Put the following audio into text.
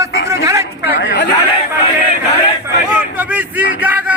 वसतिगृह झालेच पाहिजे. झालेच पाहिजे, झालेच पाहिजे. ओबीसी जागा.